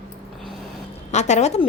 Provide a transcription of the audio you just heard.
ఆ తర్వాత.